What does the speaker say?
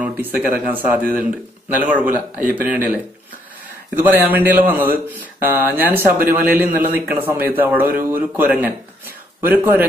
നോട്ടീസൊക്കെ ഇറക്കാൻ സാധ്യതയുണ്ട്. എന്നാലും കുഴപ്പമില്ല, അയ്യപ്പന് വേണ്ടിയല്ലേ. ഇത് പറയാൻ വേണ്ടിയല്ല വന്നത്. ഞാൻ ശബരിമലയിൽ ഇന്നലെ നിൽക്കുന്ന സമയത്ത് അവിടെ ഒരു കുരങ്ങൻ.